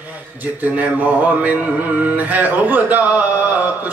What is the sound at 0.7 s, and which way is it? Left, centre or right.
Mantra, right.